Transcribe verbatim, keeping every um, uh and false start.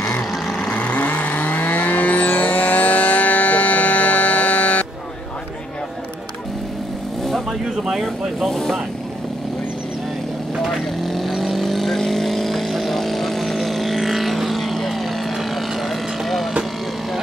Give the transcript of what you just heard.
Something I use on my airplanes all the time.